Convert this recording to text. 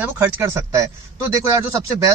है वो खर्च कर सकता है। तो देखो यार, जो सबसे बेस्ट